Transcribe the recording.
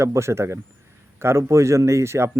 বসে থাকেন, কারো প্রয়োজন নেই। আপনি।